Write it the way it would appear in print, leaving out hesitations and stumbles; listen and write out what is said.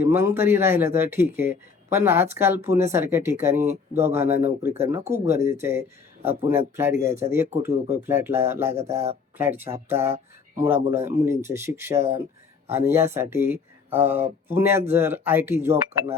मग तरी राहिलं तर ठीक आहे. पण आजकाल पुण्यासारख्या ठिकाणी दोघांना नोकरी करणं खूप गरजेचं आहे. पुण्यात फ्लॅट घ्यायचा तर 1 कोटी रुपये फ्लॅटला लागत आहे. फ्लॅटचा हप्ता, मुलींचं शिक्षण आणि यासाठी पुण्यात जर IT job करणार.